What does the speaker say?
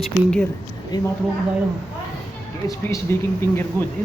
Finger. Eh mga tropa tayo. KHP is baking finger good.